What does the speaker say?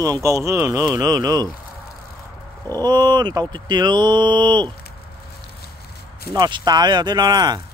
Nkaus xwb, no, no, no. Ntau tiag tiag. Noj tsis tas li tej no na.